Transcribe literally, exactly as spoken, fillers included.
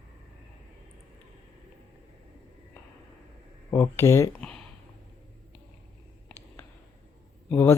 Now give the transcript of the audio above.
Okay, இப்போ.